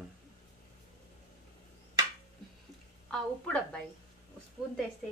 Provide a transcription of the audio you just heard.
ఆ ఉప్పు డబ్బాయి స్పూన్ తెస్తే.